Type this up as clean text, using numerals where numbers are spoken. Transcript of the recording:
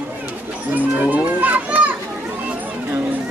No.